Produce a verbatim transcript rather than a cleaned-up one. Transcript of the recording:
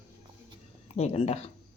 ഇതേ കണ്ടോ.